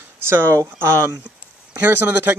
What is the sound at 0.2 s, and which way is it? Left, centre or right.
Speech, right.